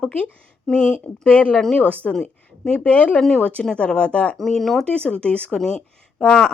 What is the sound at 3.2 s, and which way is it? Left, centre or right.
Speech, centre.